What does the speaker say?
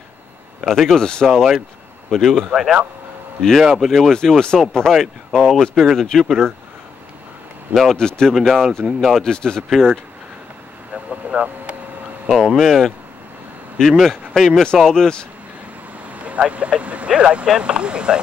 I think it was a satellite, but it right now? Yeah, but it was so bright. Oh, it was bigger than Jupiter. Now it's just dimming down, and now it just disappeared. I'm looking up. Oh man, how you miss all this? Dude, I can't see anything.